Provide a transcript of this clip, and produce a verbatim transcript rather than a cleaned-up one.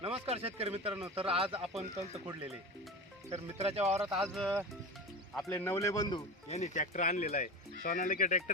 नमस्कार शेतकरी मित्रांनो, तर आज आपण कंस खोडलेले. तर मित्राच्या वावरात आज अ, आपले नवले बंधू यांनी ट्रॅक्टर आणलेला आहे, सोनालिका ट्रॅक्टर.